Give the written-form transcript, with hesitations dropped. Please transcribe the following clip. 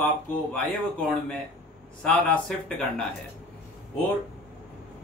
आपको वायव्य कोण में सारा शिफ्ट करना है और।